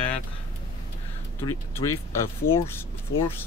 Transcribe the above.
Three, three, four, four.